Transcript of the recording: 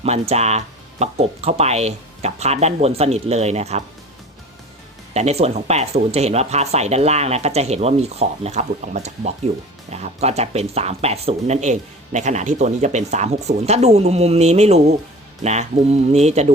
มันจะประกบเข้าไปกับ part ด้านบนสนิทเลยนะครับ แต่ในส่วนของ 80 จะเห็นว่า part ใส่ด้านล่างนะก็จะเห็นว่ามีขอบนะครับหลุดออกมาจากบล็อกอยู่นะครับก็จะเป็น 380 นั่นเอง ในขณะที่ตัวนี้จะเป็น 360 ถ้าดูมุมนี้ไม่รู้นะมุมนี้จะดู